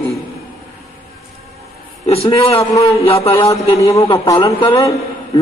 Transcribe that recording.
इसलिए आप लोग यातायात के नियमों का पालन करें।